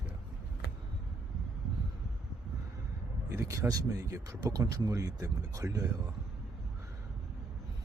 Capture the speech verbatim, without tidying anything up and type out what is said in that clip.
이렇게 하시면 이게 불법 건축물이기 때문에 걸려요.